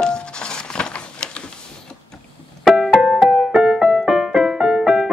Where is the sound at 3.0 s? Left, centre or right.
Centre.